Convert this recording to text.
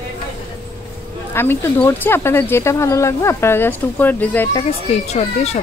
আমি একটু ধরছি, আপনাদের যেটা ভালো লাগবে আপনারা জাস্ট উপরের ডিজাইনটাকে স্ক্রিনশট দিয়ে সব।